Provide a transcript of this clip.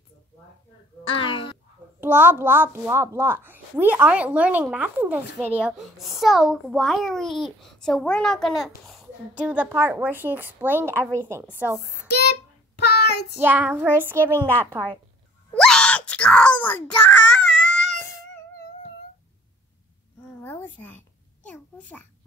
R. Blah, blah, blah, blah. We aren't learning math in this video, so why are we... So we're not gonna do the part where she explained everything. So skip parts. Yeah, we're skipping that part. Let's go done! What was that? Yeah, what was that?